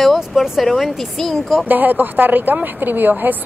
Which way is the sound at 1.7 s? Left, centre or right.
Right.